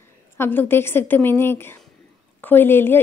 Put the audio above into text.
आप लोग देख सकते हो मैंने एक खोई ले लिया।